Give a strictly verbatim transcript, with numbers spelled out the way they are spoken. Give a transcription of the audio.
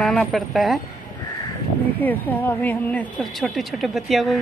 बनाना पड़ता है। देखिए अभी हमने सब छोटे छोटे बतिया को।